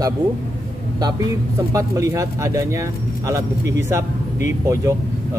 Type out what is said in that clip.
Sabu, tapi sempat melihat adanya alat bukti hisap di pojok.